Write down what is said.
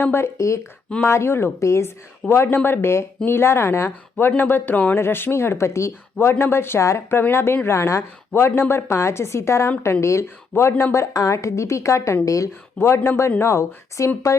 Number 1 Mario Lopez, ward number 2 Neela Rana, ward number 3 Rashmi Halpati, ward number 4 Praveenaben Rana, ward number 5 Sitaram Tandel, ward number 8 Deepika Tandel, ward number 9 simple.